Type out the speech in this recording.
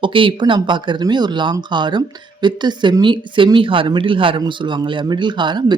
Okay, இப்போ நம்ம பார்க்குறதுமே ஒரு long Haram with semi Haram, middle ஹாரம்னு சொல்லுவாங்க இல்லையா, மிடில் ஹாரம்.